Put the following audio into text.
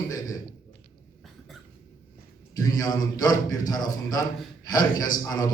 Dedi. Dünyanın dört bir tarafından herkes Anadolu.